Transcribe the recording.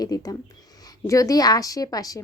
দিতাম। যদি আশেপাশে।